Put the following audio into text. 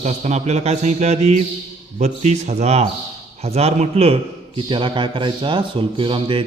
असताना आपल्याला काय सांगितलं आधी? 32,000. हजार म्हटलं की त्याला काय करायचा? स्वल्पविराम द्यायचा.